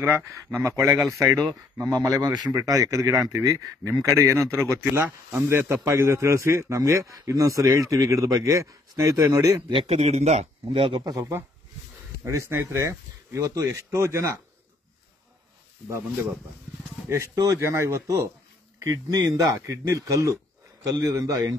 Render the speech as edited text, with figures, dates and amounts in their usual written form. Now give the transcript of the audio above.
ನಮ್ಮ ಕೊಳ್ಳೇಗಾಲ ಸೈಡು, ನಮ್ಮ ಮಲೆಮಹದೇಶ್ವರನ ಬೆಟ್ಟ ಎಕ್ಕದ ಗಿಡ ಅಂತೀವಿ. ನಿಮ್ ಕಡೆ ಏನಂತಾರೋ ಗೊತ್ತಿಲ್ಲ, ಅಂದ್ರೆ ತಪ್ಪಾಗಿದ್ರೆ ತಿಳಿಸಿ ನಮ್ಗೆ, ಇನ್ನೊಂದ್ಸರಿ ಹೇಳ್ತೀವಿ ಗಿಡದ ಬಗ್ಗೆ. ಸ್ನೇಹಿತರೆ ನೋಡಿ, ಎಕ್ಕದ ಗಿಡದಿಂದ ಮುಂದೆ ಹೋಗಪ್ಪ ಸ್ವಲ್ಪ. ನೋಡಿ ಸ್ನೇಹಿತರೆ, ಇವತ್ತು ಎಷ್ಟೋ ಜನ ಬಾ ಮುಂದೆ ಬಾಪ್ಪ, ಎಷ್ಟೋ ಜನ ಇವತ್ತು ಕಿಡ್ನಿಯಿಂದ, ಕಿಡ್ನಿ ಕಲ್ಲಿರಿಂದ.